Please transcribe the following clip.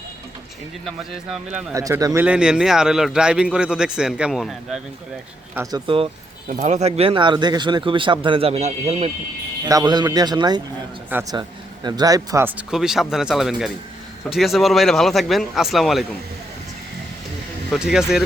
Engine number চেয়েছিলাম মিলানো। আচ্ছা, ওটা মিলে নিয়ে নিয়ে আর হলো ড্রাইভিং করে তো দেখছেন কেমন? হ্যাঁ, ড্রাইভিং করে 100। আচ্ছা, তো ভালো থাকবেন আর দেখে শুনে খুবই সাবধানে যাবেন। আর helmet, double helmet নিয়ে আসেন নাই? আচ্ছা, ড্রাইভ ফাস্ট, খুবই সাবধানে চালাবেন গাড়ি। তো ঠিক আছে বড় ভাইরা, ভালো থাকবেন, আসসালামু আলাইকুম। তো ঠিক আছে।